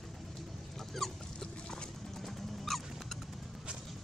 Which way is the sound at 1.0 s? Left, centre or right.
Centre.